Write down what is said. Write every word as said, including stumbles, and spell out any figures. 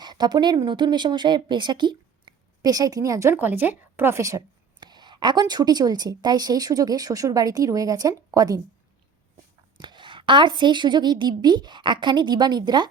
তপনের নতুন মেসোমশাইয়ের পেশা কি? পেশায় তিনি একজন কলেজের প্রফেসর। এখন ছুটি চলছে, তাই সেই সুযোগে শ্বশুর বাড়িতেই রয়ে গেছেন কদিন। আর সেই সুযোগেই দিব্যি একখানি দিবানিদ্রা।